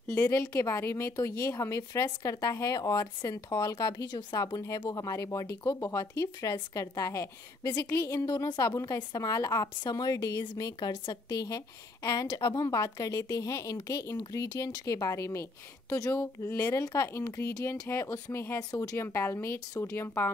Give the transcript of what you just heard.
लिरिल के बारे में, तो ये हमें फ्रेश करता है और सिंथॉल का भी जो साबुन है वो हमारे बॉडी को बहुत ही फ्रेश करता है। बेसिकली इन दोनों साबुन का इस्तेमाल आप समर डेज में कर सकते हैं। एंड अब हम बात कर लेते हैं इनके इंग्रेडिएंट के बारे में। तो जो लिरिल का इंग्रेडिएंट है उसमें है सोडियम पैल्मेट, सोडियम पाम।